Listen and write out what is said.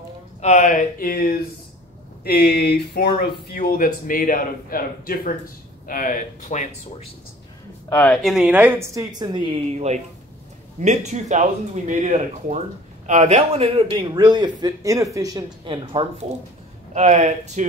is a form of fuel that's made out of different plant sources. In the United States in the mid-2000s, we made it out of corn. That one ended up being really inefficient and harmful to